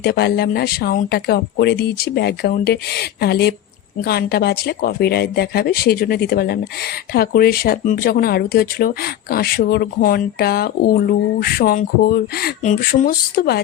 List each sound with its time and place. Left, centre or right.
0.0 s speech: left